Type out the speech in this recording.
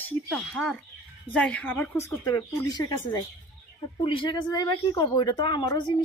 সীতাহার। যাই আবার খোঁজ করতে হবে, পুলিশের কাছে যাই। পুলিশের কাছে যাই বা কি করবো, এটা তো আমারও জিনিস।